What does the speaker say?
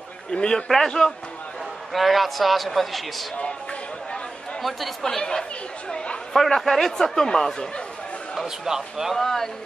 Il miglior pregio? Una ragazza simpaticissima. Molto disponibile. Fai una carezza a Tommaso. Vado sudato, eh?